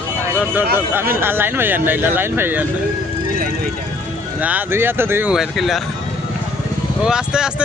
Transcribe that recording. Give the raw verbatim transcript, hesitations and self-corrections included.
ধর ধর ধর, আমি লাইন পাই আর নাই, লাইন পাই আর না। না, দুই হাতে দুই মোবাইল খিলা। ও, আস্তে আস্তে।